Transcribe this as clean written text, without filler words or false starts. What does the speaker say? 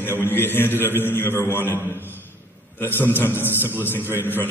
That when you get handed everything you ever wanted, that sometimes it's the simplest things right in front.